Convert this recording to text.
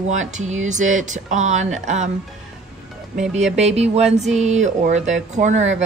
Want to use it on maybe a baby onesie or the corner of